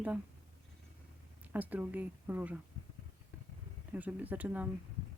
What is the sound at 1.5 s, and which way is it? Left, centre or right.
Speech, centre.